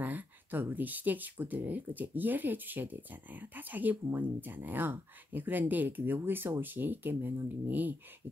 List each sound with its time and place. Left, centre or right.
0.0 s speech: right